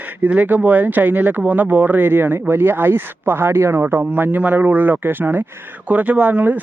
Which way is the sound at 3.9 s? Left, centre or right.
Right.